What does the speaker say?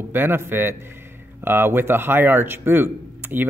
Benefit with a high arch boot. Even